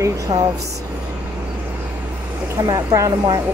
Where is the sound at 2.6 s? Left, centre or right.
Right.